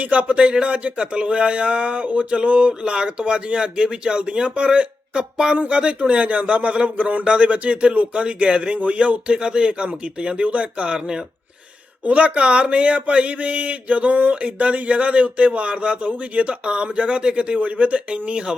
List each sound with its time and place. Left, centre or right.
0.0 s speech: right
10.9 s speech: centre
12.0 s speech: right